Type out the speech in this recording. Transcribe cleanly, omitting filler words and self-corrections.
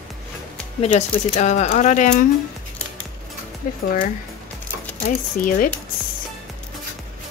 Me just put it over all of them before I seal it.